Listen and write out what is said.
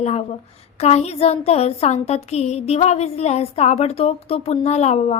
हवं. काही जण तर सांगतात की दिवा विझल्यास ताबडतोब तो पुन्हा लावावा.